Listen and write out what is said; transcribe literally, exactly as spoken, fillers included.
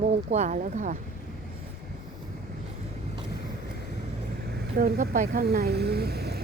โมงกว่าแล้วค่ะ เดินเข้าไปข้างในนี้